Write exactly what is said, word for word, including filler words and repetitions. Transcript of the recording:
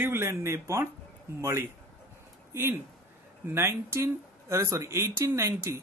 ક્લિવલેન્ડને પણ મળી. In nineteen અરે sorry eighteen ninety.